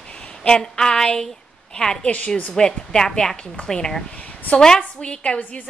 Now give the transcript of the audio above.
And I had issues with that vacuum cleaner. So last week I was using